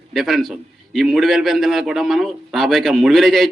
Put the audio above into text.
Difference ఉంది. ఈ 3000 పందెంలో కూడా మనం రాబోయే 3000 చేయొచ్చు.